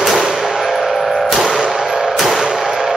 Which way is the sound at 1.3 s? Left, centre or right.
Centre.